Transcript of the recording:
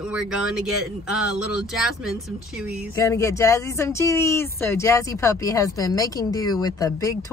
We're going to get little Jasmine some chewies. Gonna get Jazzy some chewies. So Jazzy Puppy has been making do with the big